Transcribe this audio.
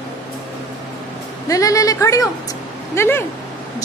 ले ले ले ले, खड़ी हो, ले ले।